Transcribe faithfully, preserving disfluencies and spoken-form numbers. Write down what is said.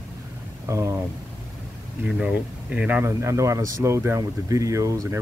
Um, you know, and I don't, I know I done slowed down with the videos and everything.